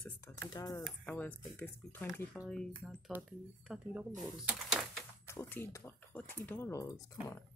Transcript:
This is $30. I would expect this to be 25, not 30. $30. $30. Come on.